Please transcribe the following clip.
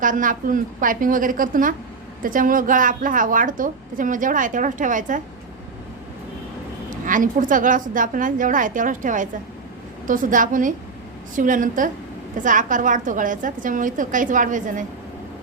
कारण आपण पायपिंग वगैरे करतो ना, त्याच्यामुळं गळा आपला हा वाढतो, त्याच्यामुळे जेवढा आहे तेवढाच ठेवायचा. आणि पुढचा गळासुद्धा आपल्याला जेवढा आहे तेवढाच ठेवायचा, तो सुद्धा आपण शिवल्यानंतर त्याचा आकार वाढतो गळ्याचा, त्याच्यामुळे इथं काहीच वाढवायचं नाही.